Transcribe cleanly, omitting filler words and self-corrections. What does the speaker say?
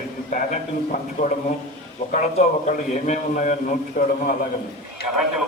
టాలెంట్ని పంచుకోవడము, ఒకళ్ళతో ఒకళ్ళు ఏమేమి ఉన్నాయో నేర్చుకోవడము, అలాగే కరాటే.